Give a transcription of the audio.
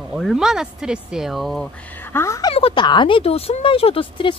얼마나 스트레스예요. 아무것도 안 해도 숨만 쉬어도 스트레스.